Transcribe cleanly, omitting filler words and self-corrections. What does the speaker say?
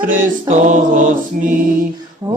Христос мій.